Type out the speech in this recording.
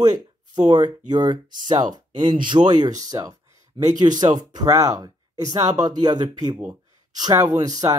Do it for yourself. Enjoy yourself. Make yourself proud. It's not about the other people. Travel in silence.